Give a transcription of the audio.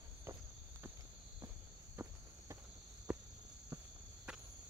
(no speech)